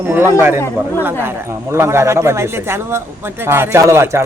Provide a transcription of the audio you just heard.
മുള്ളങ്കാര എന്ന് പറയും. മുള്ളങ്കാരയുടെ വലിയ ചളുവ. ചളുവ.